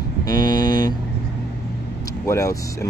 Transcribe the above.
What else?